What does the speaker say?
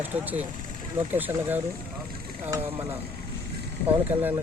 Next వచ్చి లోకేష్ అన్న గారు, మన పవన్ కళ్యాణ్.